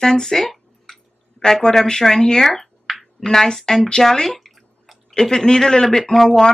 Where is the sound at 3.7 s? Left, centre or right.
Left.